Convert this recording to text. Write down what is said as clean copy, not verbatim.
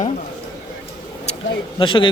দর্শক।